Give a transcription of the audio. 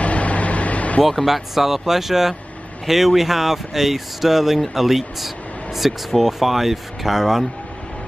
Welcome back to Style of Pleasure. Here we have a Sterling Elite 645 caravan.